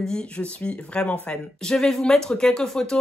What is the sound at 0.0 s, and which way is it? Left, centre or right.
Speech, centre.